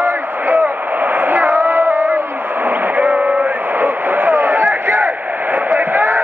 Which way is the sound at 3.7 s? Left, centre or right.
Right.